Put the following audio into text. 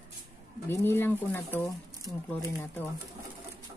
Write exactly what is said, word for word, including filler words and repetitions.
Binilang ko na to, yung chlorine na to.